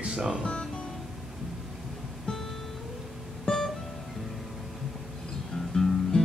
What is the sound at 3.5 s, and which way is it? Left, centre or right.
Music, left.